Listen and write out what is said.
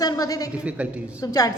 मध्ये देखील, Difficulties. तुमच्या.